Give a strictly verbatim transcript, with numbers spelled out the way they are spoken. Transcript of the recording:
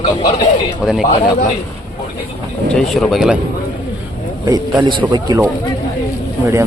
उद्या निकाल आहे आपला. पंच्याऐंशी रुपये गेलाय, पैंतालीस रुपये किलो मीडियम.